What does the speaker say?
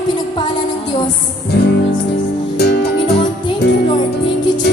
Pinagpala ng Diyos. Panginoon, thank you, Lord. Thank you, Jesus.